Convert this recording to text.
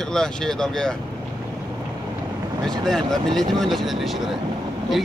Şeye dalgaya. Mesela yani Milli Eğitim gönderecekler şeylere.